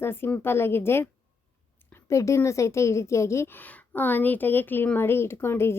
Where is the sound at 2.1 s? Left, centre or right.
Left.